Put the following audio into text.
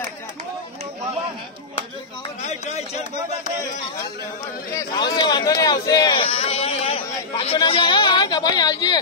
આવશે, વાંધો નહીં, આવશે. પાછો ના જાય. હા, દબાઈ આવજે.